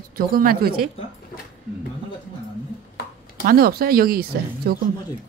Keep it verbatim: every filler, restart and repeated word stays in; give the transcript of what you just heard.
조금만 주지. 없다? 음. 마늘 같은 거 안 왔네? 마늘 없어요? 여기 있어요. 조금. 숨어져 있고.